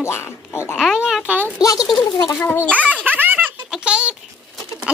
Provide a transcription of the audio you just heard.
Yeah, there you go. Oh, yeah, okay. Yeah, I keep thinking this is like a Halloween. A cape.